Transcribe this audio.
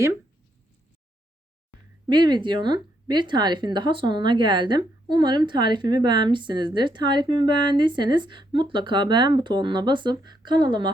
Bir videonun, bir tarifin daha sonuna geldim. Umarım tarifimi beğenmişsinizdir. Tarifimi beğendiyseniz mutlaka beğen butonuna basıp kanalıma